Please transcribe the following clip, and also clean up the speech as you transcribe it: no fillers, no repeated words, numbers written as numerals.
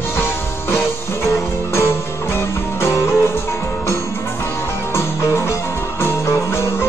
(no speech)